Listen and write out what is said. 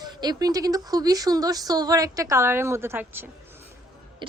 এই প্রিন্টটা কিন্তু খুবই সুন্দর, সোভার একটা কালারের মধ্যে থাকছে। এটা।